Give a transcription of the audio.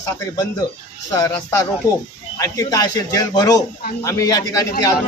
साखळी बंद, रस्ता रोको, आणखी काय असेल जेल भरो, आम्ही या ठिकाणी ते.